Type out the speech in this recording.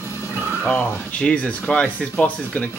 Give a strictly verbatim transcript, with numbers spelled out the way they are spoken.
Oh, Jesus Christ, this boss is gonna